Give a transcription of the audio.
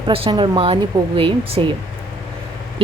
പ്രശ്നങ്ങൾ മാഞ്ഞു പോകുകയും ചെയ്യും.